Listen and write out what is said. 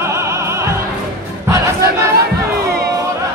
A la semana.